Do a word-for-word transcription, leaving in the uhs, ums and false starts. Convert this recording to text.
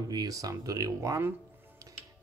With Anduril one.